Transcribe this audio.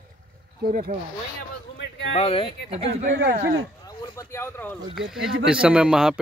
इस समय।